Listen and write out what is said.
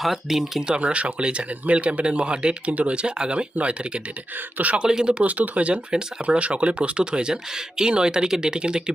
দিন কিন্তু আপনারা সকলেই জানেন। মেল ক্যাম্পেনের মহা ডেট কিন্তু রয়েছে আগামী 9 তারিখের ডেটে। তো সকলেই কিন্তু প্রস্তুত হয়ে যান ফ্রেন্ডস, আপনারা সকলে প্রস্তুত হয়ে যান। এই 9 তারিখের ডেটে কিন্তু একটি